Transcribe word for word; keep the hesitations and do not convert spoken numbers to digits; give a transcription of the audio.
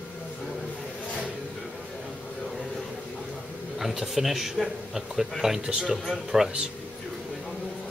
And to finish, a quick pint of Stoneford Press.